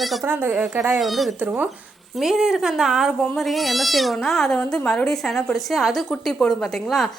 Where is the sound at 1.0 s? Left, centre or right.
Centre.